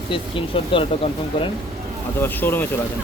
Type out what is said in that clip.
Screenshot দিয়ে অর্ডারটা confirm করেন অথবা শোরুমে চলে আসেন।